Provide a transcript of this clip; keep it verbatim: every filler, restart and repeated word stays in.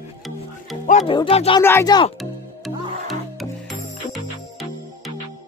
ओ भ्युटर चढ्नु आइज।